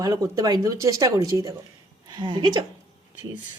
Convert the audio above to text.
ভালো করতে পারিনি, তবু চেষ্টা করেছি। এই দেখো। হ্যাঁ। দেখেছো? চিজ।